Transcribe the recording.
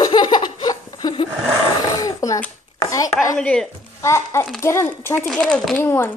Come on. I'm gonna do it. Try to get a green one.